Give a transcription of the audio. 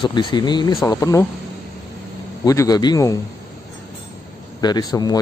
Masuk di sini ini selalu penuh. Gue juga bingung. Dari semua